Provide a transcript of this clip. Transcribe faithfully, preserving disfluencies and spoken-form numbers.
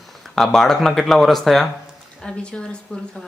આ બાળકના કેટલા વર્ષ થયા? આ બીજું વર્ષ પૂરું થવા.